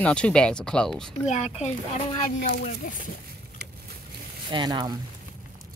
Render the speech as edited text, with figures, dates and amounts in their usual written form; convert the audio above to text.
No, 2 bags of clothes. Yeah, because I don't have nowhere to sit. And.